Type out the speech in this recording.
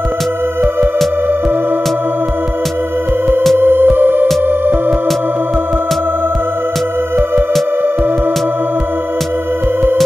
(no speech)